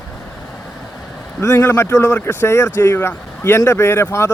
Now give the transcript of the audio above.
ഇത് നിങ്ങൾ മറ്റുള്ളവർക്ക് ഷെയർ ചെയ്യുക. എന്റെ പേര് ഫാദർ.